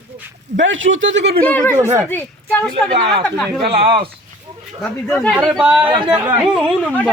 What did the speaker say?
বেশ উত্তেজিত করবি না কইতাম, হ্যাঁ। তুমি বেলাস। আরে ভাই, হুন।